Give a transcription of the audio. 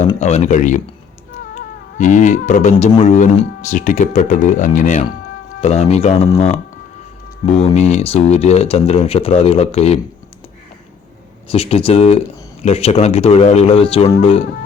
അവന് കഴിയും. ഈ പ്രപഞ്ചം മുഴുവനും സൃഷ്ടിക്കപ്പെട്ടത് അങ്ങനെയാണ്. ഇപ്പം നാം ഈ കാണുന്ന ഭൂമി, സൂര്യ, ചന്ദ്ര നക്ഷത്രാദികളൊക്കെയും സൃഷ്ടിച്ചത് ലക്ഷക്കണക്കിന് തൊഴിലാളികളെ വെച്ചുകൊണ്ട്.